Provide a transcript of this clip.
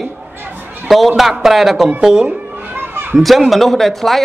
កោដៈប្រែតែកំពូលអញ្ចឹងមនុស្សដែលថ្លៃ។